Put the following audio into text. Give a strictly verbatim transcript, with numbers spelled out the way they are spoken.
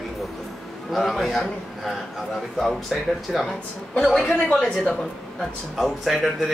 হতো। আর আমি হ্যাঁ, আর আমি তো আউটসাইডার ছিলাম। আচ্ছা, মানে ওইখানে কলেজে তখন? আচ্ছা, আউটসাইডারদের।